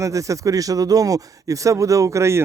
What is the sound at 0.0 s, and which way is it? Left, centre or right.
Speech, right.